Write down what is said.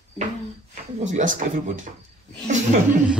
Yeah. Because you ask everybody.